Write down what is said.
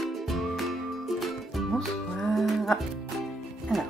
Bonsoir. Alors,